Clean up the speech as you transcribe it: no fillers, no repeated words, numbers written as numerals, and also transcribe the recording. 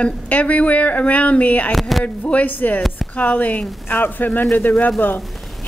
Everywhere around me, I heard voices calling out from under the rubble.